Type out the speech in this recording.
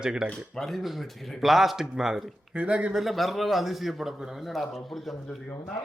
கிடக்கு. வடிவு வச்சுக்கிறேன். பிளாஸ்டிக் மாதிரி. எனக்கு வெளில வர்றவ அதிசயப்பட போயிடும். என்னடா அப்ப அப்படி சமைச்சு வச்சுக்கோங்க.